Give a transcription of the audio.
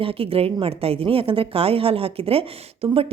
ಹಾಕಿ grind ಮಾಡ್ತಾ ಇದ್ದೀನಿ. ಯಾಕಂದರೆ ಕಾಯಿ ಹಾಲು ಹಾಕಿದರೆ ತುಂಬ.